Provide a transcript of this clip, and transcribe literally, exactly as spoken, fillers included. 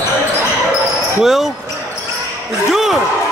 Quill is good.